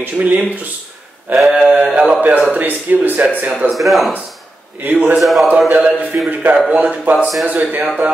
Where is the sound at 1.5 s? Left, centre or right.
Centre.